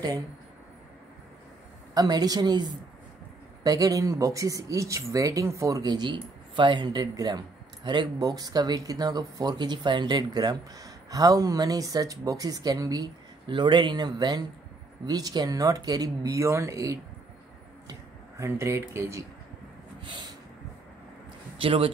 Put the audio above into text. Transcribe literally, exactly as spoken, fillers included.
Ten, a medicine is packed in boxes each weighing four kg five hundred gram. हर एक box का wait कितना होगा? Four K G five hundred gram. How many such boxes can be loaded in a van which can not carry beyond eight hundred K G? चलो बच्चों।